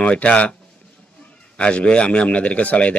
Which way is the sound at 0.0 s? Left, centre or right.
Left.